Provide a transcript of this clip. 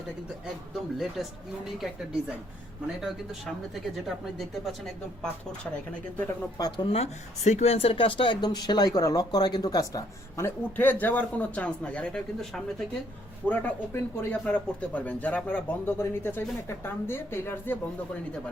এটা কিন্তু একদম লেটেস্ট ইউনিক একটা ডিজাইন, মানে এটাও কিন্তু সামনে থেকে যেটা আপনি দেখতে পাচ্ছেন একদম পাথর ছাড়া, এখানে কিন্তু এটা কোনো পাথর না, সিকোয়েন্সের কাজটা একদম সেলাই করা, লক করা কিন্তু কাজটা, মানে উঠে যাওয়ার কোনো চান্স নাই। আর এটা কিন্তু সামনে থেকে পুরাটা ওপেন করেই আপনারা পড়তে পারবেন। যারা আপনারা বন্ধ করে নিতে চাইবেন একটা টান দিয়ে টেইলার্স দিয়ে বন্ধ করে নিতে পারবেন।